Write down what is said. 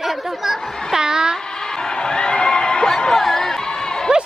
敢啊！管管。为。